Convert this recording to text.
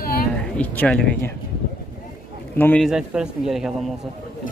2 oylik ekan. Nomeringizni aytib berasizmi kerak odam bo'lsa?